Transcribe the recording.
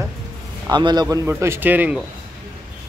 ಆಮೇಲೆ ಬಂದ್ಬಿಟ್ಟು ಸ್ಟೇರಿಂಗು.